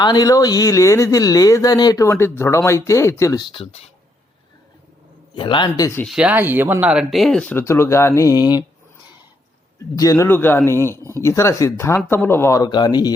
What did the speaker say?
దానిలో ఈ లేనిది లేదనేటువంటి దృఢమైతే తెలుస్తుంది. ఎలా అంటే శిష్య ఏమన్నారంటే, శృతులు కానీ జనులు కానీ ఇతర సిద్ధాంతముల వారు కానీ.